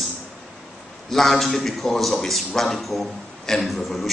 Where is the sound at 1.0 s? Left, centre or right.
Centre.